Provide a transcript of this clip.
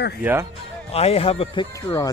Yeah. I have a picture on.